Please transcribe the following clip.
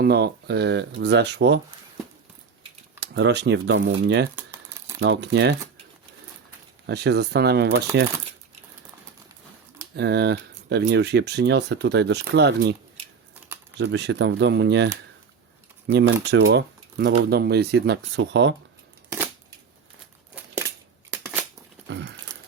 Ono wzeszło. Rośnie w domu u mnie na oknie. Ja się zastanawiam właśnie, pewnie już je przyniosę tutaj do szklarni, żeby się tam w domu nie męczyło, no bo w domu jest jednak sucho.